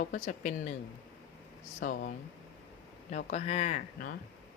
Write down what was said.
ก็จะเป็น 1 2 แล้วก็ 5 เนาะ